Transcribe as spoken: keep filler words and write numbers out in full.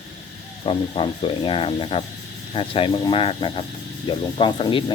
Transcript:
ก็มีความสวยงามนะครับ ถ้าใช้มากๆนะครับ เดี๋ยวลงกล้องสักนิด